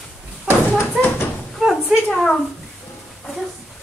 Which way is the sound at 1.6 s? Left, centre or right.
Centre.